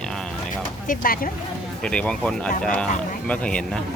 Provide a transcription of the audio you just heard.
นะครับ 10 บาทใช่ไหม เด็กๆบางคนอาจจะไม่เคยเห็นนะ